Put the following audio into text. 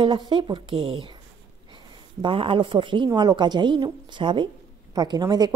La C porque va a lo zorrino, a lo callaíno, ¿sabes? Para que no me dé cuenta.